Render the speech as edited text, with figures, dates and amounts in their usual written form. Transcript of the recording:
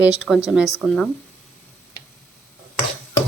Paste కొంచెం వేసుకుందాం.